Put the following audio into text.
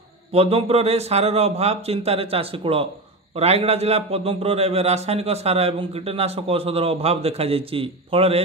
ପଦ୍ମପୁରରେ ସାରର ଅଭାବ, ଚିନ୍ତାରେ ଚାଷୀକୂଳ। ରାୟଗଡ଼ା ଜିଲ୍ଲା ପଦ୍ମପୁରରେ ଏବେ ରାସାୟନିକ ସାର ଏବଂ କୀଟନାଶକ ଔଷଧର ଅଭାବ ଦେଖାଯାଇଛି। ଫଳରେ।